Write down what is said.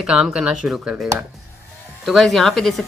काम करना शुरू कर देगा। तो गाइस यहाँ पे देख सकते।